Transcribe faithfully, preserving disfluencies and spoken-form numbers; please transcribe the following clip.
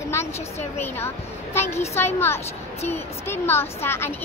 The Manchester Arena. Thank you so much to Spin Master and.